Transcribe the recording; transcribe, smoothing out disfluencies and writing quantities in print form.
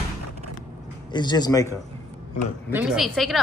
It's just makeup. Look, Let me see. Take it off.